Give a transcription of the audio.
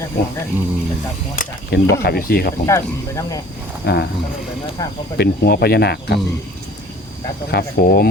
โอ้ เห็นบอกครับ FC ครับผม เป็นหัวพญานาคครับ ครับผม